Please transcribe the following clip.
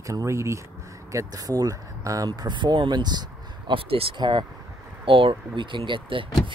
Can really get the full performance of this car, or we can get the